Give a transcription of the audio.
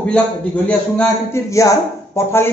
বিলাক দীঘলীয়া চুঙা আকৃতিৰ। ইয়াৰ পথালি।